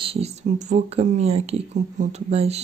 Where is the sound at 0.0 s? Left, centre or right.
Right.